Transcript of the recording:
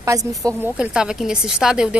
Rapaz me informou que ele estava aqui nesse estado, eu dei